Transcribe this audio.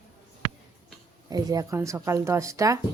এই যে এখন সকাল 10টা।